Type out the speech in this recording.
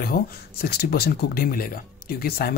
हो 60% कुकड ही मिलेगा, क्योंकि।